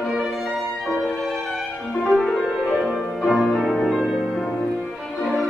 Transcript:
(no speech)